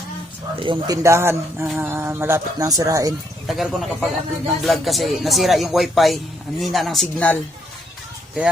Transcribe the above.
Ito yung tindahan na malapit nang sirain. Tagal ko nakapag-upload ng vlog kasi nasira yung wifi. Ang hina ng signal. Kaya